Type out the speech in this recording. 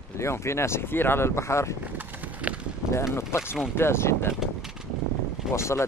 اليوم في ناس كثير على البحر لأنه الطقس ممتاز جدا، وصلت.